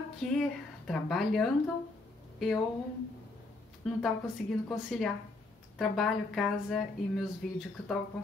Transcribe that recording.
Aqui, trabalhando, eu não estava conseguindo conciliar trabalho, casa e meus vídeos que eu estava.